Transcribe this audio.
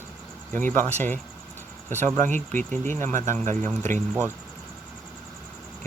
Yung iba kasi, sa sobrang higpit, hindi na matanggal yung drain bolt.